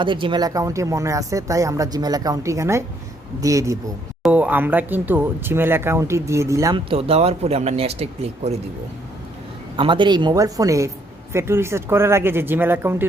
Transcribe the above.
আমাদের জিমেল অ্যাকাউন্টটি মনে আছে, তাই আমরা জিমেল অ্যাকাউন্টটি এখানে দিয়ে দিব। তো আমরা কিন্তু জিমেল অ্যাকাউন্টটি দিয়ে দিলাম। তো দেওয়ার পরে আমরা নেক্সটে ক্লিক করে দিব। আমাদের এই মোবাইল ফোনে ফ্যাক্টরি রিসেট করার আগে যে জিমেল অ্যাকাউন্টটি